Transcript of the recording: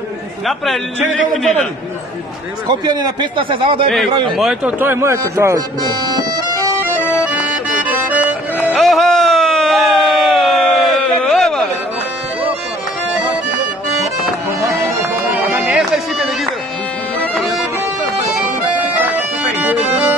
Направи. Чекај, да отворени. Скопјани на песна се зава да ја поздравиме. Еј, моето, тоа е моето. Охо! Ама не е сите да ги.